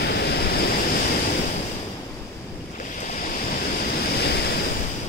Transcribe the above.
(no speech)